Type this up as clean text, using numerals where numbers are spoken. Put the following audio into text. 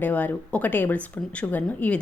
వారు 1 table spoon షుగర్ను ఈ విధంగా.